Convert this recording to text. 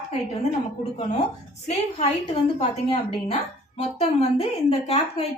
Height வந்து நம்ம கொடுக்கணும். ஸ்லீவ் ஹைட் வந்து பார்த்தீங்க அப்படின்னா மொத்தம் வந்து இந்த கேப் ஹைட்.